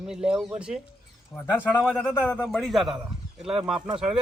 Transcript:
લેવું પડશે. વધારે સડાવવા જતા હતા તો બળી જતા હતા, એટલે માપના સળવે.